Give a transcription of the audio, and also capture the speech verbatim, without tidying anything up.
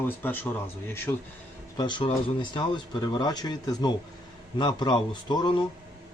З першого разу. Якщо з першого разу не снялось, переворачуєте знов на праву сторону.